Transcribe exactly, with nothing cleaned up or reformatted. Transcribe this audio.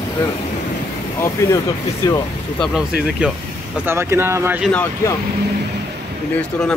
Ó o pneu que aconteceu, ó. Vou mostrar pra vocês aqui, ó. Nós tava aqui na marginal aqui, ó. O pneu estourou na